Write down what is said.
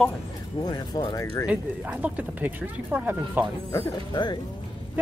Fun. We want to have fun. I agree. I looked at the pictures. People are having fun. Okay, all right.